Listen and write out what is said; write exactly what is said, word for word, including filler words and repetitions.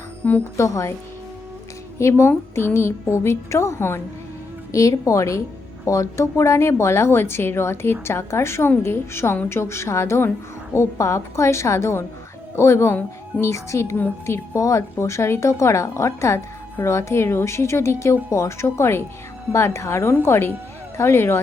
মুক্ত হয় এবং তিনি পবিত্র হন। এরপরে পদ্মপুরাণে বলা হয়েছে, রথের চাকার সঙ্গে সংযোগ সাধন ও পাপক্ষয় সাধন ও এবং নিশ্চিত মুক্তির পথ প্রসারিত করা, অর্থাৎ রথের রশি যদি কেউ স্পর্শ করে বা ধারণ করে তাহলে।